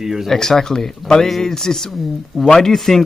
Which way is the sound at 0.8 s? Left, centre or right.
Centre.